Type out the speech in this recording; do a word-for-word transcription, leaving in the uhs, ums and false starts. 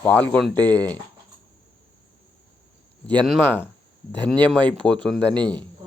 పాల్గొంటే జన్మ ధన్యమైపోతుందని.